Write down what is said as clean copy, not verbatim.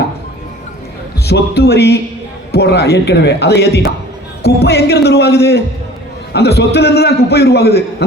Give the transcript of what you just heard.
சொத்து வரி போடுறான் ஏற்கனவே, அதை ஏத்திட்டான். குப்பை எங்கிருந்து உருவாகுது? அந்த சொத்துல இருந்து தான் குப்பை உருவாகுது.